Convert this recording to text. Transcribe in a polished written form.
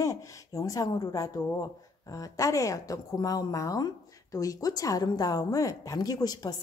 영상으로라도 딸의 어떤 고마운 마음, 또 이 꽃의 아름다움을 남기고 싶었어요.